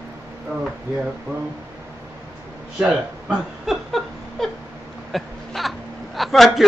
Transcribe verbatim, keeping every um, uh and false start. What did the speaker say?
Oh, yeah, well, shut up. Fuck your.